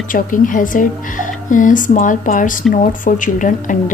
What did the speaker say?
Choking hazard, small parts not for children under.